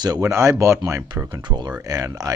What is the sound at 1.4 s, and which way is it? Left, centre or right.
Speech, right.